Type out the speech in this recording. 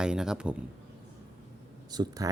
นะครับผม สุดท้าย